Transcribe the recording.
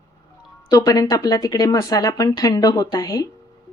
तोपर्यंत आपला तिकडे मसाला पण थंड होत आहे.